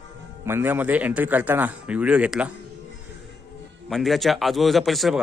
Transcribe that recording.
मंदिरामध्ये एंट्री करताना मी व्हिडिओ घेतला. मंदिराच्या आजूबाजूचा परिसर बघा.